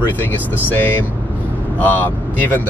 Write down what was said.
Everything is the same. Even